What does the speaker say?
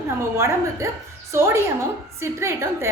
நம்ம உடம்புக்கு சோடியமும் சிட்ரேட்டும்.